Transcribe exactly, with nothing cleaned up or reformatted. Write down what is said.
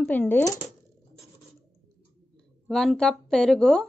పిండి, one cup పెరుగు.